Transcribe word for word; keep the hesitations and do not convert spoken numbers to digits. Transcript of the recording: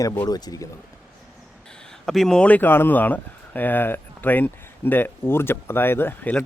ഇങ്ങനെ ബോർഡ് വെച്ചിരിക്കുന്നത്. അപ്പോൾ ഈ മോളിൽ കാണുന്നതാണ് ട്രെയിനിന്റെ ഊർജ്ജം, അതായത് ഇലക്ട്രിക്.